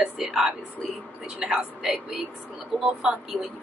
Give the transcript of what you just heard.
It obviously, because you know how synthetic wigs can look a little funky when you